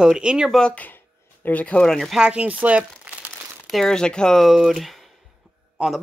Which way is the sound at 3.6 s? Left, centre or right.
Centre.